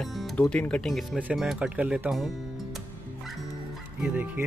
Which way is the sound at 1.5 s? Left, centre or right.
Centre.